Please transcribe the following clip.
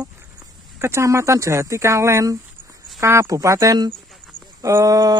Kecamatan Jatikalen, Kabupaten.